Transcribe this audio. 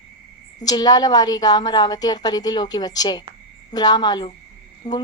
జిల్లాల వారీగా అమరావతి పరిధిలోకి వచ్చే గ్రామాలు.